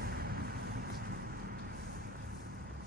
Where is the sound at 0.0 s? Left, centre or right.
Right.